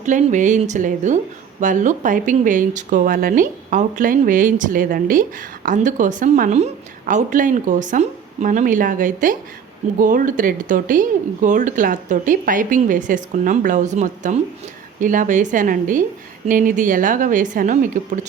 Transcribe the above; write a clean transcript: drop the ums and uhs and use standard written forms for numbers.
Outline వేయించలేదు, వాళ్ళు piping వేయించుకోవాలని outline వేయించలేదండి. అందుకోసం మనం అవుట్లైన్ కోసం మనం ఇలాగైతే గోల్డ్ థ్రెడ్ తోటి, గోల్డ్ క్లాత్ తోటి పైపింగ్ వేసేసుకున్నాం. బ్లౌజ్ మొత్తం ఇలా వేసానండి. నేను ఇది ఎలాగ వేసానో మీకు ఇప్పుడు.